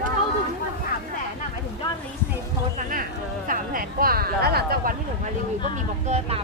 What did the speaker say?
เข้าถึง300,000อ่ะหมายถึงยอด reach ในโพสต์นั้นอ่ะ300,000กว่า แล้วหลังจากวันที่หนูมารีวิวก็มีบล็อกเกอร์ตาม